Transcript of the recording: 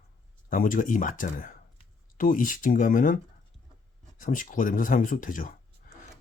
나머지가 2 맞잖아요. 또 2씩 증가하면은 39가 되면서 사용계수 되죠.